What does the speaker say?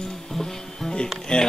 And